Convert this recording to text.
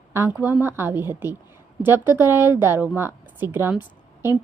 આંકવામાં આવી હતી. જપ્ત કરાયેલ દારૂમાં સિગ્રામ્સ.